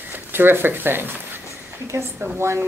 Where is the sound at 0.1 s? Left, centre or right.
Right.